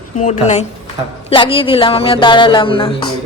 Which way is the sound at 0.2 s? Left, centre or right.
Left.